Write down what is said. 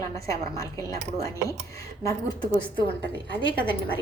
శబరిమలకి వెళ్ళినప్పుడు అని నాకు గుర్తుకొస్తూ ఉంటుంది. అదే కదండి మరి.